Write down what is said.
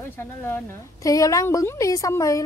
Sao nó lên nữa? Thì Loan bứng đi xong rồi.